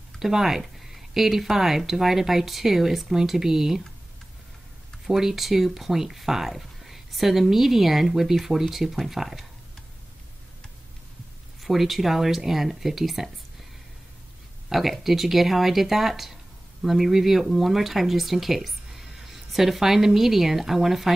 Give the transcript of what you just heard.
Divide. 85 divided by 2 is going to be 42.5. So the median would be 42.5. $42.50. Okay, did you get how I did that? Let me review it one more time just in case. So to find the median, I want to find